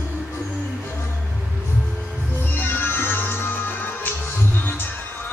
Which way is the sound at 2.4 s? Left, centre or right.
Left.